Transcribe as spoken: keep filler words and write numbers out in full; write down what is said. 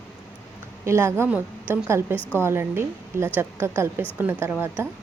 ఇలాగా మొత్తం కలిపేసుకోవాలండి. ఇలా చక్కగా కలిపేసుకున్న తర్వాత.